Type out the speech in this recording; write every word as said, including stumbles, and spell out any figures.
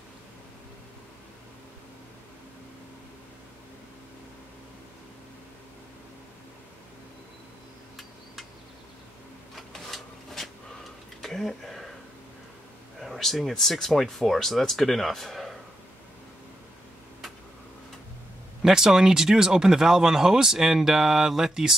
Okay, and we're sitting at six point four, so that's good enough. Next, all I need to do is open the valve on the hose and uh, let the